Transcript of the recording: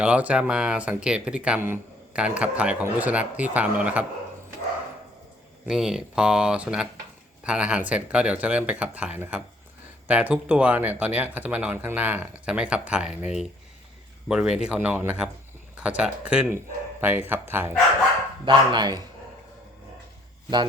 ดี๋ยวเราจะมาสังเกตพฤติกรรมการขับถ่ายของลูกสุนัขที่ฟาร์มเรานะครับ นี่พอสุนัขทานอาหารเสร็จก็เดี๋ยวจะเริ่มไปขับถ่ายนะครับ แต่ทุกตัวเนี่ยตอนนี้เขาจะมานอนข้างหน้าจะไม่ขับถ่ายใน บริเวณที่เขานอนนะครับ เขาจะขึ้นไปขับถ่าย ด้านใน ด้าน